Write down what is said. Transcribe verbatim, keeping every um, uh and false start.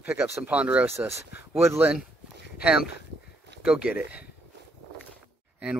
Pick up some ponderosas. Woodland, hemp, go get it. And